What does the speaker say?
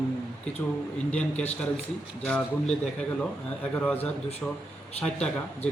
কিছু Indian cash currency যা গুনলে দেখা গেল 11,260 টাকা। যে।